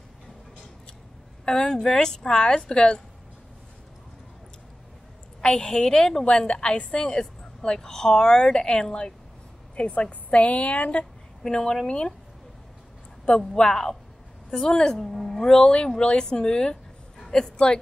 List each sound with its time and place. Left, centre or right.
1.4 s a woman's voice: centre
5.4 s a woman's voice: left
6.2 s a woman's voice: left
11.4 s a woman's voice: centre
13.4 s a woman's voice: centre